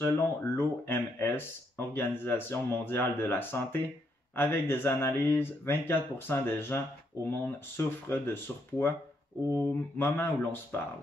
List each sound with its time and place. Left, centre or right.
0.0 s speech: left